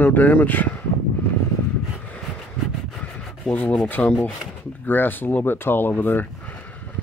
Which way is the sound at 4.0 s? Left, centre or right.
Left.